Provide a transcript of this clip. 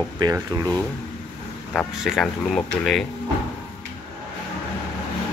Mobil dulu, kita bersihkan dulu mobilnya.